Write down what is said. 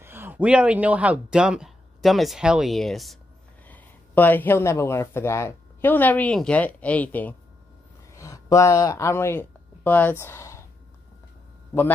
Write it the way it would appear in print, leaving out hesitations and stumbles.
We already know how dumb as hell he is. But he'll never learn for that. He'll never even get anything. But what